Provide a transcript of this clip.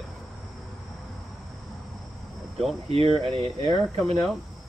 I don't hear any air coming out.